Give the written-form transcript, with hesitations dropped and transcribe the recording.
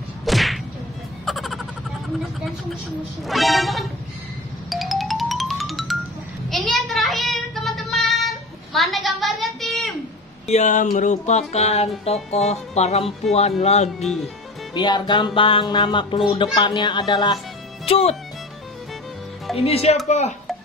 Yang pedas dan sungguh-sungguh. Ini yang terakhir, teman-teman. Mana gambarnya, tim? Dia merupakan tokoh perempuan lagi. Biar gampang, nama clue depannya adalah Cut. Ini siapa?